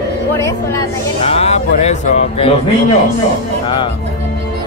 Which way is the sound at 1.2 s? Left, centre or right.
Centre.